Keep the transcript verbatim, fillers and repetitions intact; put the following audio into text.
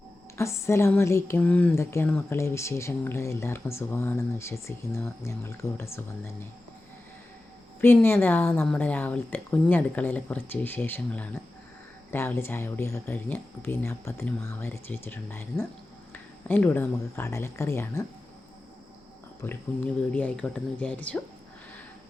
അസ്സലാമു അലൈക്കും. എന്തൊക്കെയാണ് മക്കളെ വിശേഷങ്ങൾ? എല്ലാവർക്കും സുഖമാണെന്ന് വിശ്വസിക്കുന്നു. ഞങ്ങൾക്കും ഇവിടെ സുഖം തന്നെ. പിന്നെ അതാ നമ്മുടെ രാവിലത്തെ കുഞ്ഞടുക്കളയിലെ കുറച്ച് വിശേഷങ്ങളാണ്. രാവിലെ ചായ കുടിയൊക്കെ കഴിഞ്ഞ് പിന്നെ അപ്പത്തിന് മാവ് അരച്ച് വെച്ചിട്ടുണ്ടായിരുന്നു. അതിന്റെ കൂടെ നമുക്ക് കടലക്കറിയാണ്. അപ്പോൾ ഒരു കുഞ്ഞു വീഡിയോ ആയിക്കോട്ടെന്ന് വിചാരിച്ചു.